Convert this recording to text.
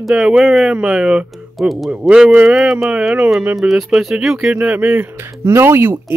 Where am I? Where am I? I don't remember this place. Did you kidnap me? No, you.